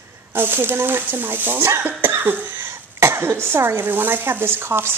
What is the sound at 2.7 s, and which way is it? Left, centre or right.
Speech, right.